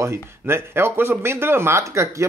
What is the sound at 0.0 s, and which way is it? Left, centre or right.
Speech, right.